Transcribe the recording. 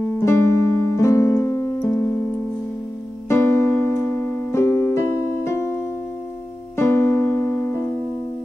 (no speech)